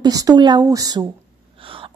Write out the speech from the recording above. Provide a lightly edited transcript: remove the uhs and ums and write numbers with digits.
Πιστού λαού σου.